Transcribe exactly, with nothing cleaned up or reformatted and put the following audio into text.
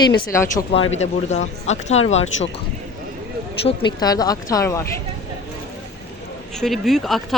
Mesela çok var bir de burada. Aktar var çok. Çok miktarda aktar var. Şöyle büyük aktar.